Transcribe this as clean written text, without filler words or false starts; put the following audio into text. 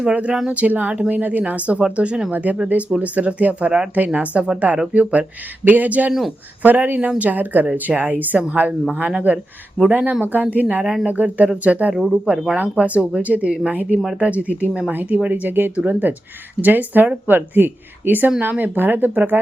વડોદરાનો છેલ્લા 8 મહિનાથી નાસ્તો ફરતો છે અને મધ્યપ્રદેશ પોલીસ તરફથી આ ફરાર થઈ નાસ્તા ફરતા આરોપીઓ પર 2000નું ફરારી ઇનામ જાહેર કરેલ છે. આ ઈસમ હાલ મહાનગર બુડાના મકાનથી નારાયણનગર તરફ જતા રોડ ઉપર વળાંક પાસે ઉભેલ છે તેવી માહિતી મળતા, જેથી ટીમે માહિતીવાળી જગ્યાએ તુરંત જ જઈ સ્થળ પરથી ઈસમ નામે ભરત પ્રકાશ.